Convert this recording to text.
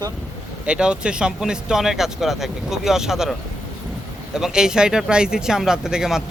এটা হচ্ছে সম্পূর্ণ স্টোনের কাজ করা থাকবে, খুবই অসাধারণ। এবং এই শাড়িটার প্রাইস দিচ্ছি আমরা আপনাদেরকে মাত্র।